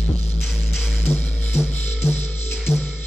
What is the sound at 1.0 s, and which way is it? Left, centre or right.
Music, left.